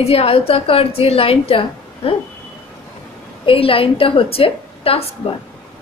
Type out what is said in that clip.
এই যে আয়তাকার যে লাইনটা, হ্যাঁ, এই লাইনটা হচ্ছে টাস্কবার।